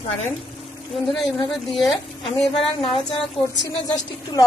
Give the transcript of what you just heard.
পারেন। বন্ধুরা, এইভাবে দিয়ে আমি এবার আর নাড়াচাড়া করছি না, জাস্ট একটু।